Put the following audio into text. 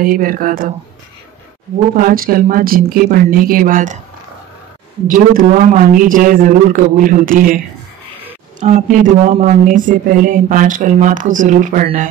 वबरकातुहू। वो पांच कलमा जिनके पढ़ने के बाद जो दुआ मांगी जाए ज़रूर कबूल होती है। आपने दुआ मांगने से पहले इन पांच कलमात को ज़रूर पढ़ना है।